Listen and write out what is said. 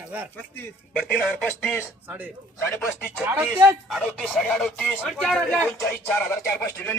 35. बरं, 3035, 35.5, 36, 38, 38.5, 39, 4000, 4-5 ठिकाणी.